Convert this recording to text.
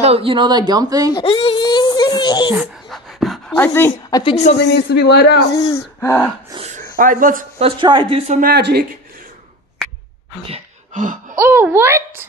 You know that gum thing? I think something needs to be let out. All right, let's try and do some magic. Okay. Oh, what?